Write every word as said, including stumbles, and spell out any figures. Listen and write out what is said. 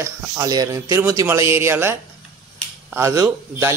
ஆலியாருங்க திருமூர்த்தி மலை ஏரியாவில், அதுவும் தலி.